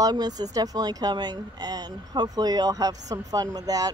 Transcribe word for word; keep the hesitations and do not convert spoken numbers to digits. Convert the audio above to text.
Vlogmas is definitely coming, and hopefully I'll have some fun with that.